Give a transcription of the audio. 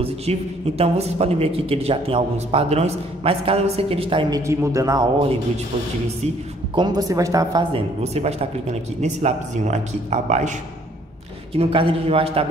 Dispositivo. Então vocês podem ver aqui que ele já tem alguns padrões, mas caso você queira estar meio que mudando a ordem do dispositivo em si, como você vai estar fazendo? Você vai estar clicando aqui nesse lapisinho aqui abaixo, que no caso ele vai estar